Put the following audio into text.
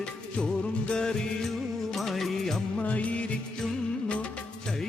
ചോറും കറിയുമായി അമ്മയിരിക്കുന്നു.